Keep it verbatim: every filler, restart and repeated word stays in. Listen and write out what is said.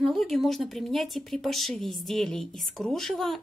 Технологию можно применять и при пошиве изделий из кружева.